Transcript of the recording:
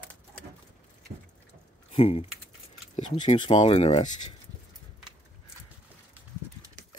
This one seems smaller than the rest.